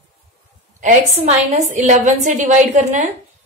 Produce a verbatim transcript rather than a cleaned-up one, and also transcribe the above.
X minus eleven से divide करना है।